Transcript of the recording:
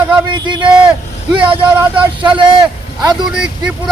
আগামী দিনে 2028 সালে আধুনিক ত্রিপুরা।